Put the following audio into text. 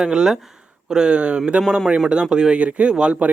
இடங்களில் ஒரு மிதமான மழை மட்டும் தான் பதிவாகியிருக்கு. வால்பாறை.